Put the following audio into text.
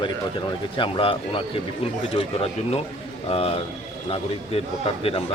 প্রচারণা রেখেছি। আমরা ওনাকে বিপুল ভোটে জয়ী করার জন্য নাগরিকদের, ভোটারদের আমরা।